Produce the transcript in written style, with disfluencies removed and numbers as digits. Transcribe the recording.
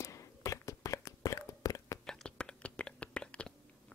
Pluck, pluck, pluck, pluck, pluck, pluck, pluck, pluck.